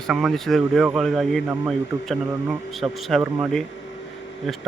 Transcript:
ಸಂಬಂಧಿಸಿದ ವಿಡಿಯೋಗಳಿಗಾಗಿ ನಮ್ಮ ಯೂಟ್ಯೂಬ್ ಚಾನಲನ್ನು ಸಬ್ಸ್ಕ್ರೈಬ್ ಮಾಡಿ. ಇಷ್ಟ.